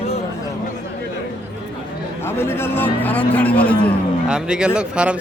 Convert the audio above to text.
আমেরিকার লোক ফার্ম ছাড়ি ফেলেছে। আমেরিকার লোক ফার্ম।